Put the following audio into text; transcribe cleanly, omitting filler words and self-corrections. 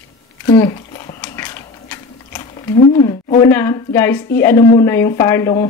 Una, guys, i-ano muna yung farlong.